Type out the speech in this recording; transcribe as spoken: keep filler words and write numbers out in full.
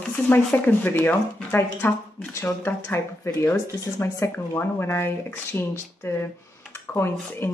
This is my second video, that, you know, that type of videos. This is my second one when I exchanged the coins in.